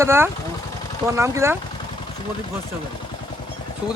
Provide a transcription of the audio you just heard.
দাদা, তোমার নাম কি দাদা? শুভদীপ ঘোষ চৌধুরী।